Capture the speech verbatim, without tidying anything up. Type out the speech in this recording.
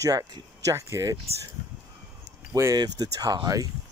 Jack jacket with the tie.